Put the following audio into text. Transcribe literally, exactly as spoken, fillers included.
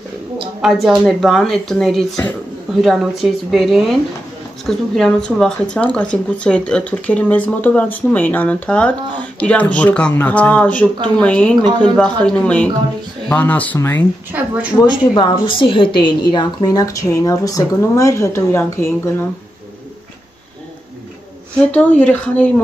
Ադյալներ բան, այդ տներից հյուրանոցից բերին։ Սկզբում հյուրանոցում վախեցանք, ասենք գուցե այդ թուրքերը մեզ մոտով անցնում էին անընդհատ, իրանք ժպ, հա, ժպտում էին, մենք էլ վախենում էինք։ Բան ասում էին։ Չէ, ոչ ոչ մի բան, ռուսի հետ էին իրանք, մենակ չէին, ռուսը գնում էր, հետո իրանք էին գնում։ Հետո երեխաների։